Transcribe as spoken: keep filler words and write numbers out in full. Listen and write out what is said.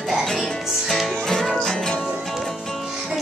That means.